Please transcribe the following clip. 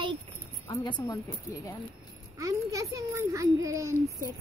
I'm guessing 150 again. I'm guessing 160.